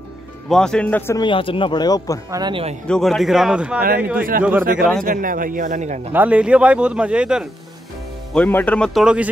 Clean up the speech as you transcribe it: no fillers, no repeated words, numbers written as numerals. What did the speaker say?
वहाँ से इंडक्शन में यहाँ चलना पड़ेगा ऊपर। आना नहीं भाई, जो घर दिख रहा ना उधर, जो घर दिख रहा ना करना है भाई, ये वाला नहीं करना। ना ले लियो भाई, बहुत मजे है इधर। कोई मटर मत तोड़ो किसी।